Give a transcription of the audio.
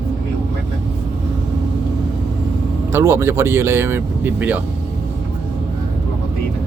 นี่6 เมตรเลย ถ้ารวบมันจะพอดีเลยมันดิ้นไปเดียว รวมกับตีนะ